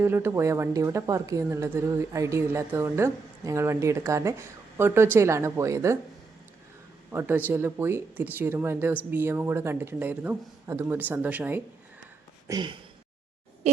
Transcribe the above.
ിലോട്ട് പോയാൽ വണ്ടി എവിടെ പാർക്ക് ചെയ്യുന്നുള്ളതൊരു ഐഡിയ ഇല്ലാത്തതുകൊണ്ട് ഞങ്ങൾ വണ്ടി എടുക്കാതെ ഓട്ടോച്ചയിലാണ് പോയത്. ഓട്ടോച്ചയിൽ പോയി തിരിച്ചു വരുമ്പോൾ എന്റെ BM കൂടെ കണ്ടിട്ടുണ്ടായിരുന്നു. അതും ഒരു സന്തോഷമായി.